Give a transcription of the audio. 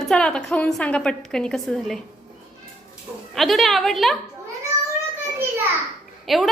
चला आता खाऊन सांगा पटकनी कसं झालंय. आदुडे, आवडलं? एवढं?